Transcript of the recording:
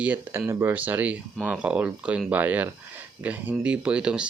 Anniversary, mga ka-old coin buyer. Hindi po itong